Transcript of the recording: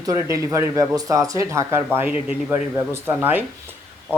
ভিতরে ডেলিভারির ব্যবস্থা আছে, ঢাকার বাইরে ডেলিভারির ব্যবস্থা নাই।